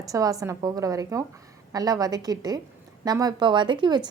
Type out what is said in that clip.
பச்சை வாசனை போகிற வரைக்கும் நல்லா வதக்கிட்டு நம்ம இப்போ வதக்கி வச்ச.